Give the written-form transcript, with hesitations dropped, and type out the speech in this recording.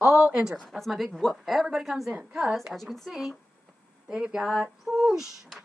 All enter. That's my big whoop. Everybody comes in because, as you can see, they've got whoosh.